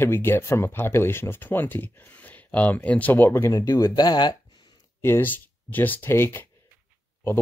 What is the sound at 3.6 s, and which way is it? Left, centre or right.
Speech, left.